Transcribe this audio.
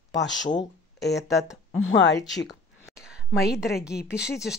пошел этот мальчик. Мои дорогие, пишите,